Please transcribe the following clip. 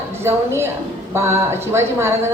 जिजाऊंनी शिवाजी महाराजांना.